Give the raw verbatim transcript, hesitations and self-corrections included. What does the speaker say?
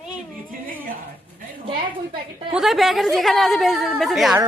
কোথায় প্যাকেট যেখানে আছে বেঁচে- বেঁচে দে।